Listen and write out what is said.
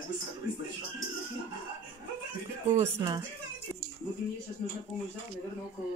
Вкусно. Вот мне сейчас нужна помощь зала, наверное, около.